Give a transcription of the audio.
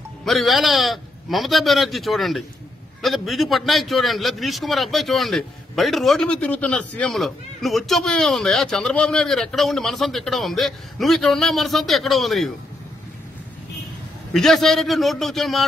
మరి ఈవేళ మమతా బెనర్జీ చూడండి, లేదా బిజు పట్నాయక్ చూడండి, లేదా నితీష్ కుమార్ అబ్బాయి చూడండి, బయట రోడ్ల మీద తిరుగుతున్నారు సీఎంలో. నువ్వు వచ్చే ఉపయోగం ఉందా? చంద్రబాబు నాయుడు గారు ఎక్కడ ఉండి మనసంతా ఎక్కడ ఉంది, నువ్వు ఇక్కడ ఉన్నా మనసంతా ఎక్కడ ఉంది. నీవు విజయసాయి రెడ్డి నోటు వచ్చిన.